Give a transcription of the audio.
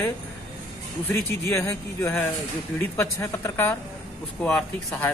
दूसरी चीज ये है कि जो है जो पीड़ित पक्ष है पत्रकार, उसको आर्थिक सहायता।